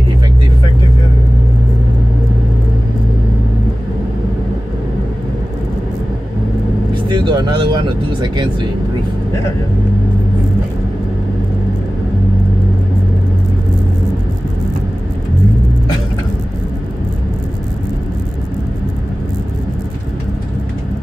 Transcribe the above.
Effective. Effective, yeah. We still got another 1 or 2 seconds to improve. Yeah.